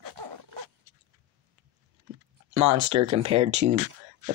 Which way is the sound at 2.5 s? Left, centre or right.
Right.